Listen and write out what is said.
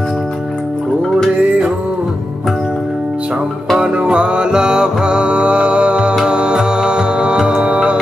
ওরে ও সাম্পানওয়ালা ভাই।